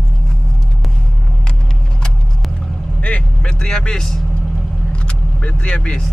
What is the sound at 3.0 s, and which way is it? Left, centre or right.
Vehicle, left.